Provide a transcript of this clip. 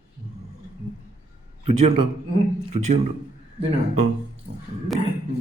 രുചിയുണ്ടോ? രുചിയുണ്ടോ? ഇതിനോ? ആ.